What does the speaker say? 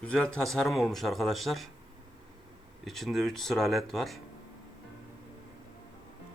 Güzel tasarım olmuş arkadaşlar. İçinde 3 sıra led var.